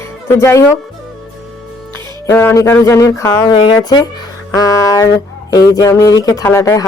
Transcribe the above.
তো যাই হোক, এবার অনিকা রুজানের খাওয়া হয়ে গেছে। আর এই যে আমি এদিকে থালাটায়।